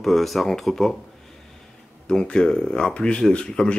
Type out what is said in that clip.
ça rentre pas. Donc en plus, comme je